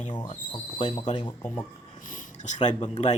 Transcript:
Nyo at huwag po kayo makalimot po mag-subscribe, mag-like.